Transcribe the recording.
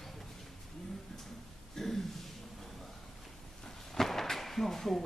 No,